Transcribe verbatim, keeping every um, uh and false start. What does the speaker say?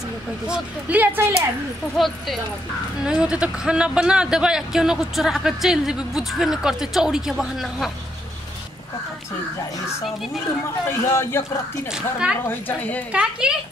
लिया चलि आबी। होते नहीं होते तो खाना बना देबै आ केनो को चोरा के चलि जेबै, बुझबे नहीं करते चौरी के बहाना। हाँ कतऽ चलि जाइ है सब? उड़ मारै है, एक रत्ती ने घर में रहै जाइ है। काकी।